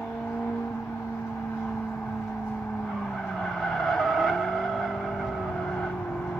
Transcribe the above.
(no speech)